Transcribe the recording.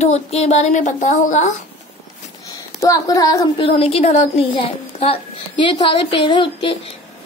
के बारे में पता होगा, तो आपको ज़्यादा कंफ्यूज होने की जरूरत नहीं है। ये सारे पेड़ है उसके।